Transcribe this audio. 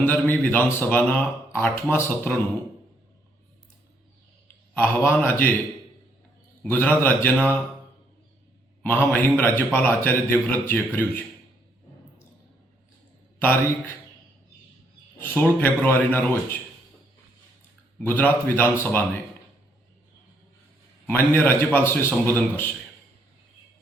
15મી વિધાનસભાના આઠમા સત્રનું આહવાન આજે ગુજરાત રાજ્યના મહામહિમ રાજ્યપાલ આચાર્ય દેવવ્રતજીએ કર્યું છે. તારીખ 16 ફેબ્રુઆરીના રોજ ગુજરાત વિધાનસભાને માન્ય રાજ્યપાલશ્રી સંબોધન કરશે.